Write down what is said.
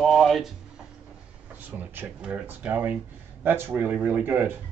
Just want to check where it's going. That's really, really good.